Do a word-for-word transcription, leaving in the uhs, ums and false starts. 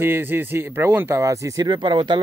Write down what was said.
Sí, sí, sí, pregunta, va, si sirve para botar.